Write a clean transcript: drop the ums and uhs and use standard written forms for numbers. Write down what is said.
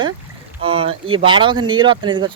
ఈ బాడవకి నీళ్ళు వస్తున్నాయి. ఇదిగో.